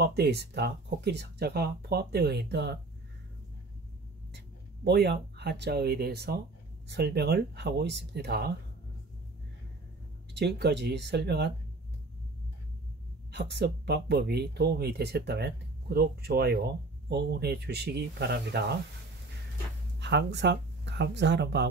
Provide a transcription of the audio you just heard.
포함되어 있습니다. 코끼리 상자가 포함되어 있는 모양 한자어에 대해서 설명을 하고 있습니다. 지금까지 설명한 학습 방법이 도움이 되셨다면 구독, 좋아요, 응원해 주시기 바랍니다. 항상 감사하는 마음.